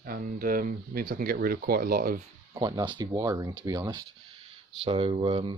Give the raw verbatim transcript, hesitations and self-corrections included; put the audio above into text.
And um, means I can get rid of quite a lot of quite nasty wiring, to be honest. So um,